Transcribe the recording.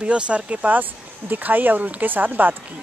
BO sir के पास दिखाई और उनके साथ बात की।